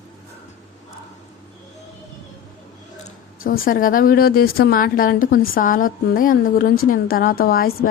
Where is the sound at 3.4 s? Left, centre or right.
Left.